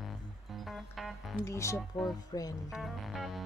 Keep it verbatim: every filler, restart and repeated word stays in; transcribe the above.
Hindi siya pore friendly.